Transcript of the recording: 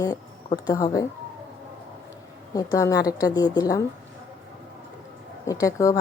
করতে হবে। এই তো আমি আরেকটা দিয়ে দিলাম। এটাকেও।